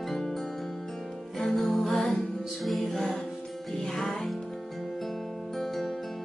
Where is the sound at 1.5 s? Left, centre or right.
Centre.